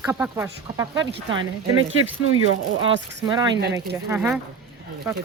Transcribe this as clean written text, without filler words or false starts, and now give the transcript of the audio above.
Kapak var. Şu kapaklar iki tane. Demek ki hepsine uyuyor. O ağız kısımları aynı demek ki. Hı. Bak.